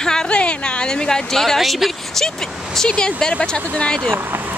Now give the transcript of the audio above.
Arena. And then we got Jada. She danced better bachata than I do.